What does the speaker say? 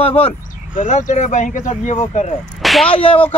बोल। सरदार, तेरे बहन के साथ ये वो कर रहे हैं। क्या ये वो?